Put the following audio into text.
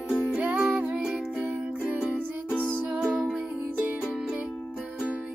Everything, 'cause it's so easy to make believe.